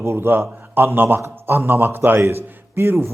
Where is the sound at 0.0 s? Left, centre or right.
Right.